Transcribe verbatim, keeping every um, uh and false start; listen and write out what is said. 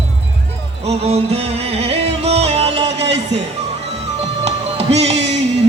ও বন্ধে মায়া লাগাইছে।